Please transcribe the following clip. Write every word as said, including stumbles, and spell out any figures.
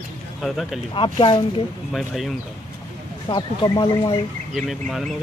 आता कल। आप क्या है उनके? मैं भाई उनका। तो आपको कब मालूम हुआ ये? ये मेरे को मालूम हो।